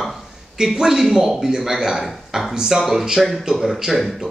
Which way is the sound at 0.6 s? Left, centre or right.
Centre.